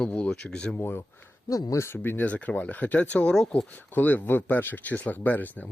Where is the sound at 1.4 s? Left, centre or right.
Left.